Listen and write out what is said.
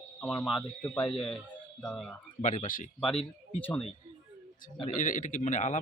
আমার মা দেখতে পায় যে দাদা বাড়ির পাশেই। বাড়ির পিছনেই। মানে এটা কি মানে আলাপ?